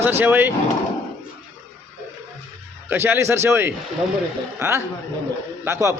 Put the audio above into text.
Sir शेवई कशी आली sir शेवई? हा, दाखवा.